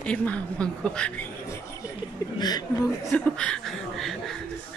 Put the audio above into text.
Eh, mama ko. Bungsu.